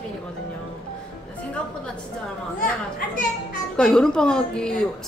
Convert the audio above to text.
일이거든요. 생각보다 진짜 얼마 안 돼가지고. 그러니까 여름방학이.